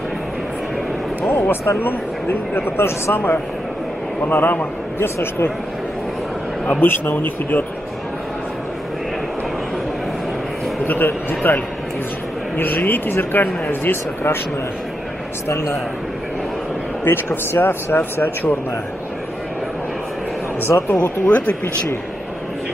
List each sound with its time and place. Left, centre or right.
1.2 s vehicle: left
1.8 s speech: left
6.8 s speech: left
10.9 s speech: left
15.4 s a man's voice: left
17.0 s speech: left
20.7 s a man's voice: left
21.3 s speech: centre